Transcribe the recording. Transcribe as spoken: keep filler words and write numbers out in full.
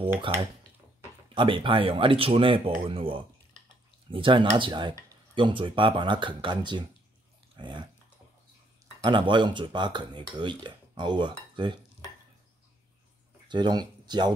剥开，啊，袂歹用。啊，你賰的部分有无？你再拿起来，用嘴巴把它啃干净，哎呀，啊，若无爱用嘴巴啃也可以啊。啊有啊，这这种胶。